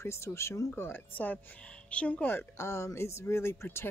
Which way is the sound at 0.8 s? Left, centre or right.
Left.